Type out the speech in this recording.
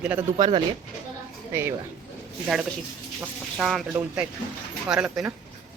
आता दुपार झाली आहे. हे बघा, ही झाडं कशी मस्त शांत डोलतायत. वारा लागतोय ना.